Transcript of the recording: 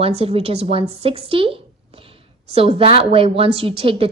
Once it reaches 160, so that way, once you take the